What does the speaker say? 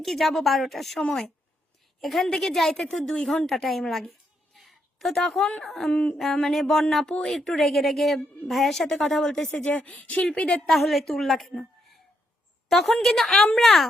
কি যাব 12টার সময়? এখান থেকে যাইতে তো 2 ঘন্টা টাইম লাগে। তো তখন মানে বন্যাপু একটু রেগে রেগে ভাইয়ের সাথে কথা বলতেছে যে শিল্পীদের তাহলে তুললা কেন? তখন কিন্তু আমরা